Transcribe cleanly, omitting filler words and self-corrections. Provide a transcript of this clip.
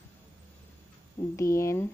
Dien.